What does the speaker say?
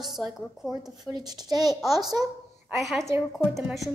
Just like record the footage today. Also, I had to record the mushroom.